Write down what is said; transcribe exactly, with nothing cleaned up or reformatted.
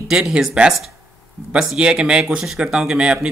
Did his best. बस ये है कि मैं कोशिश करता हूँ कि मैं अपनी।